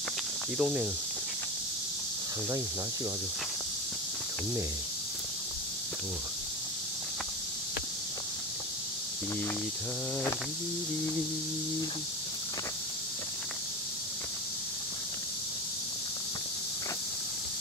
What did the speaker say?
이 동네는 상당히 날씨가 아주 덥네. 더워. 기다리리.